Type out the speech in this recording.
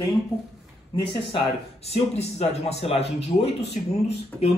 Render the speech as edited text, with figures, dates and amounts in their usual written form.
Tempo necessário. Se eu precisar de uma selagem de 8 segundos, eu